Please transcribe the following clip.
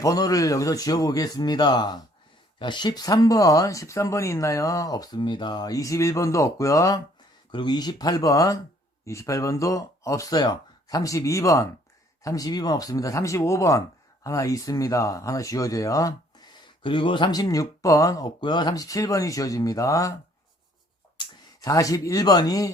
번호를 여기서 지어보겠습니다. 자, 13번, 13번이 있나요? 없습니다. 21번도 없고요. 그리고 28번, 28번도 없어요. 32번, 32번 없습니다. 35번 하나 있습니다. 하나 지워져요. 그리고 36번 없고요. 37번이 지워집니다. 41번이